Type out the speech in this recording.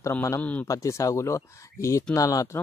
మనం పత్తి సాగులో ఈ విత్తనాలు మాత్రం.